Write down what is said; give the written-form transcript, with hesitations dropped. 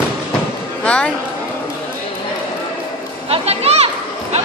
Ay. ¡Hasta acá!